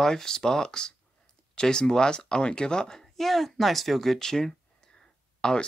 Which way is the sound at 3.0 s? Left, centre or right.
Centre.